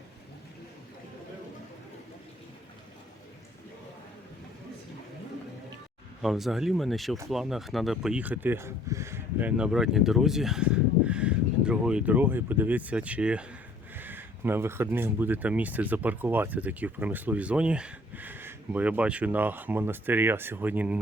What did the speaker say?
А взагалі в мене ще в планах треба поїхати на обратній дорозі, другою дорогою, подивитися, чи на вихідних буде там місце запаркуватися такі в промисловій зоні. Бо я бачу, на монастирі я сьогодні.